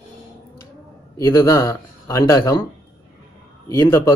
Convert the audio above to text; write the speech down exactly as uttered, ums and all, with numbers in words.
இதுதான் அண்டகம். இந்த.